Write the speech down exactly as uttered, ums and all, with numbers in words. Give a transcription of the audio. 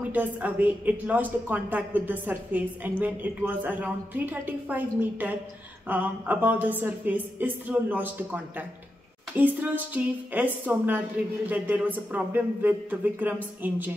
Meters away, it lost the contact with the surface, and when it was around three hundred thirty-five meters um, above the surface, ISRO lost the contact. ISRO's chief S. Somnath revealed that there was a problem with the Vikram's engine.